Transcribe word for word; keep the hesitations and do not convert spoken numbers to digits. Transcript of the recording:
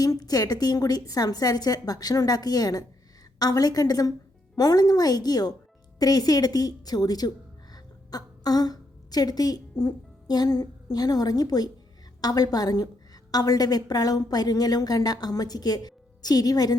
ചേട്ടത്തിയും കൂടി സംസാരിച്ച് ഭക്ഷണം ഉണ്ടാക്കുകയാണ്. അവളെ കണ്ടതും മോളൊന്ന് വൈകിയോ? ത്രേസ്യയെടുത്തി ചോദിച്ചു. ആ ചേട്ടത്തി, ഞാൻ ഞാൻ ഉറങ്ങിപ്പോയി, അവൾ പറഞ്ഞു. അവളുടെ വെപ്രാളവും പരുങ്ങലും കണ്ട അമ്മച്ചിക്ക് ചിരി വരുന്ന.